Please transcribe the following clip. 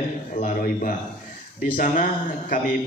Laroiba. Di sana kami